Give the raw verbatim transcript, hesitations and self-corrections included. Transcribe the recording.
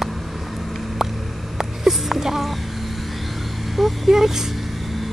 Stop. Oh, yikes.